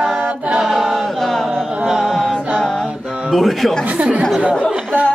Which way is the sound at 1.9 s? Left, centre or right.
Centre.